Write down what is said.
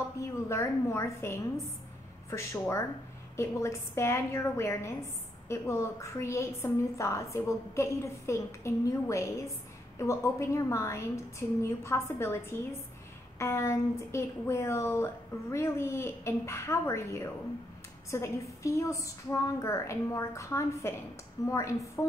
You learn more things, for sure. It will expand your awareness. It will create some new thoughts. It will get you to think in new ways. It will open your mind to new possibilities, and it will really empower you so that you feel stronger and more confident, more informed.